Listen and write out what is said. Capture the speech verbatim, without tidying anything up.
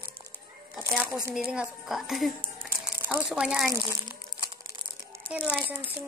Tapi aku sendiri nggak suka. Aku sukanya anjing. Ini licensing.